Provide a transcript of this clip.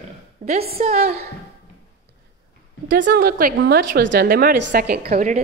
This doesn't look like much was done. They might have second coated it.